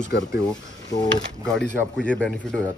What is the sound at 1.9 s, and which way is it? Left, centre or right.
Speech, centre.